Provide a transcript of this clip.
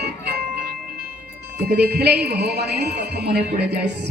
যাকে দেখলেই ভগবানের কথা মনে পড়ে যায়।